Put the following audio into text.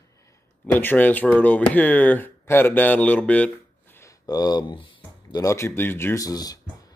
Then transfer it over here, pat it down a little bit. Then I'll keep these juices.